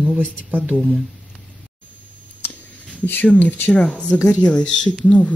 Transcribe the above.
Новости по дому. Еще мне вчера загорелось сшить новую.